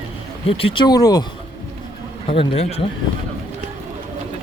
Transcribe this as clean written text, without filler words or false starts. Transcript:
이 뒤쪽으로 가겠네요, 저.